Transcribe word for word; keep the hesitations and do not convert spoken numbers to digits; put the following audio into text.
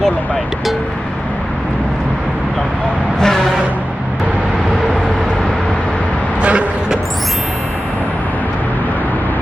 ก้นลงไป หย่อนก้น